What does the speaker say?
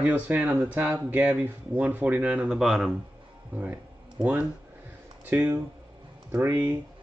Heels fan on the top, Gabby 149 on the bottom. All right. 1, 2, 3,